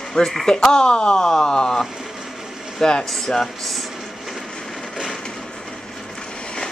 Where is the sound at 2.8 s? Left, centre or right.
Centre.